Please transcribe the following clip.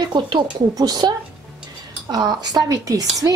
Preko tog kupusa staviti sve.